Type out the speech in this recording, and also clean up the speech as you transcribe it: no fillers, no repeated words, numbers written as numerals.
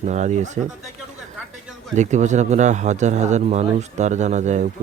নাড়া দিয়েছে। দেখতে পাচ্ছেন আপনারা, হাজার হাজার মানুষ তার জানাজায়।